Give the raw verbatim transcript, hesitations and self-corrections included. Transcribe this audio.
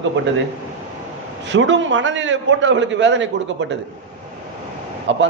கொடுக்கப்பட்டது? சுடும் மணலிலே போட்டு அவர்களுக்கு வேதனை கொடுக்கப்பட்டது. அப்ப.